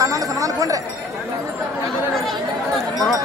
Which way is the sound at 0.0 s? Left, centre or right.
Right.